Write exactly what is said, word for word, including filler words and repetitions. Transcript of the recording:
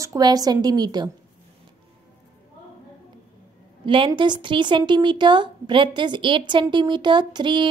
Square centimeter. Length is three centimeter, breadth is eight centimeter, three.